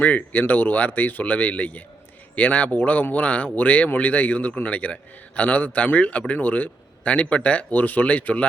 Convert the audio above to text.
என்ற ஒரு வார்த்தையை சொல்லவே இல்லைங்க. ஏன்னா அப்போ உலகம் பூரா ஒரே மொழி தான் இருந்திருக்குன்னு நினைக்கிறேன். அதனால தான் தமிழ் அப்படின்னு ஒரு தனிப்பட்ட ஒரு சொல்லை சொல்ல.